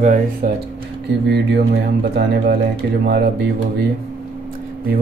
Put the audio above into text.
Guys, आज की video में हम बताने वाले हैं कि जो हमारा वीवो।